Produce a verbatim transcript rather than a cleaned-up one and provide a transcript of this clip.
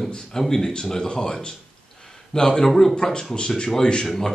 And we need to know the height. Now, in a real practical situation, I